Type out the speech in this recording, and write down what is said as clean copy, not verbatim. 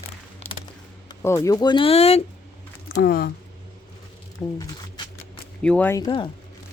요거는 요 아이가.